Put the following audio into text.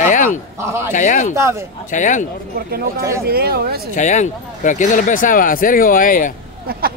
Chayanne, Chayanne, Chayanne. ¿Por qué no cae el video ese? Chayanne, ¿pero a quién se lo besaba? ¿A Sergio o a ella?